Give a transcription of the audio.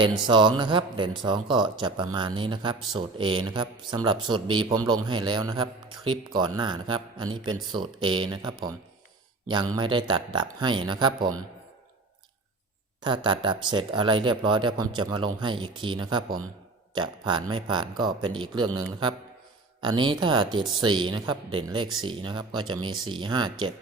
ด่น2นะครับ เด่น 2 ก็จะประมาณนี้นะครับ สูตร A นะครับสำหรับสูตร B ผมลงให้แล้วนะครับ คลิปก่อนหน้านะครับ อันนี้เป็นสูตร A นะครับผม ยังไม่ได้ตัดดับให้นะครับผม ถ้าตัดดับเสร็จอะไรเรียบร้อยเดี๋ยวผมจะมาลงให้อีกทีนะครับผมจะผ่านไม่ผ่านก็เป็นอีกเรื่องหนึ่งนะครับ อันนี้ถ้าติด 4 นะครับ เด่นเลข 4 นะครับ ก็จะมี 4 5 7